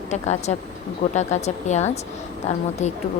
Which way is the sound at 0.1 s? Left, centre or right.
Left.